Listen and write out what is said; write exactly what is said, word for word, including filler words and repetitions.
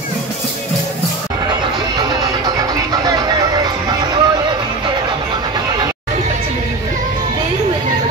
പച്ചമരുന്നുകളും വേരുമരുന്നുകളും.